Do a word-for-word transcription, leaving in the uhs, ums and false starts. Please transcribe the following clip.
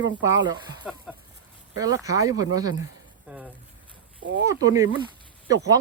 บางปลาแล้วไปรักขาอยู่เพิ่นว่าซั่น เออ โอ้ตัวนี้มันเจ้าของ